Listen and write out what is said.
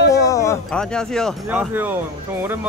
아, 안녕하세요. 안녕하세요. 정말 오랜만.